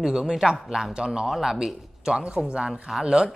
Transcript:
Đường hướng bên trong làm cho nó là bị choán cái không gian khá lớn.